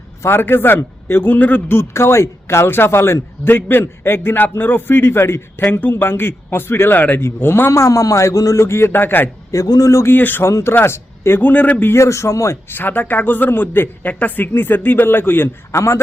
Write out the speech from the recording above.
ফার্কে যান, এগুনের দুধ খাওয়াই কালসা ফালেন, দেখবেন একদিন আপনারও ফিডি ফাড়ি ঠ্যাংটুং ভাঙ্গি হসপিটালে আড়াই দিব। ও মামা মামা, এগুন হলো গিয়ে ডাকাত, এগুন হলো গিয়ে সন্ত্রাস। এগুনের বিয়ের সময় সাদা কাগজের মধ্যে একটা সিগনেচার দিয়ে বেল্লা কইেন আমাদের।